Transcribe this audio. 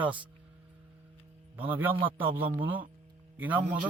Bana bir anlattı ablam bunu. İnanmadım.